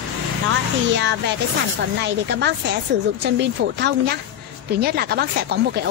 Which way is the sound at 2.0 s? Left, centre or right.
Right.